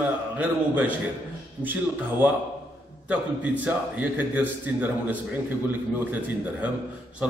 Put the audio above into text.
غير مباشر. تمشي للقهوة تاكل بيتزا، هي كدير 60 درهم ولا 70، كيقول لك 130 درهم.